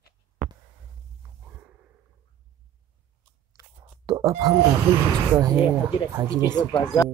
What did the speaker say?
तो अब हम दाखिल हो चुका है हाजिरा सिटी के।